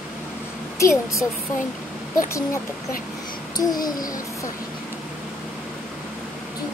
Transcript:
Feeling so fine, looking at the ground, doing fine.